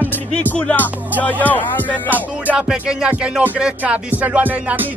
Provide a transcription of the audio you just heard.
Ridícula. Yo, de estatura pequeña que no crezca, díselo al enanito.